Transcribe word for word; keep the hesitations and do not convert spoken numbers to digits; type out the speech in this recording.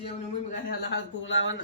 Mimi.